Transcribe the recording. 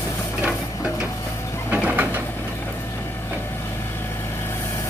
(no speech)